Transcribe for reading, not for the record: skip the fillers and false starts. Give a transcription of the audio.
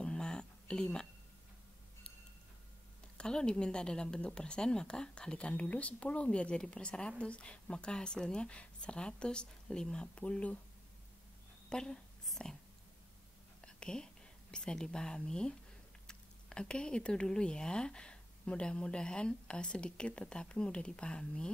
Kalau diminta dalam bentuk persen, maka kalikan dulu 10 biar jadi per 100, maka hasilnya 150%. Oke, bisa dipahami? Oke, itu dulu ya. Mudah-mudahan sedikit tetapi mudah dipahami.